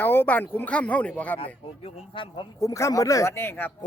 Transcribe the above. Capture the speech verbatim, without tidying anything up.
วบ้านคุ้มค่ำเฮานี่บ่ครับนี่ ปลูกอยู่คุ้มค่ำผม คุ้มค่ำหมดเลย สวนเองครับ